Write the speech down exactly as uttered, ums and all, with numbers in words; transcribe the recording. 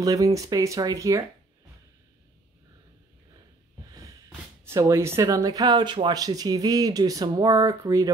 Living space right here. So while you sit on the couch, watch the T V, do some work, read a